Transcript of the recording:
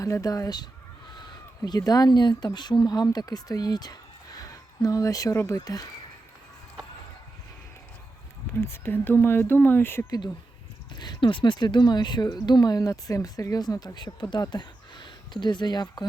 Заглядаєш в їдальні, там шум, гам такий стоїть. Ну, але що робити? В принципі, думаю, що піду. Ну, в смислі, думаю, що думаю над цим серйозно так, щоб подати туди заявку.